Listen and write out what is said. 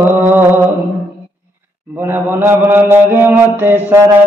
ବନା ବନା ବନା ଲାଗେ ମତେ ସାରା।